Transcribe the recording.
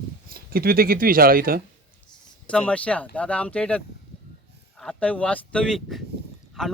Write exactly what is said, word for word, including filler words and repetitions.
कितवी ते कितवी शाळा इथं? समस्या दादा, आमच्या इथं आता वास्तविक.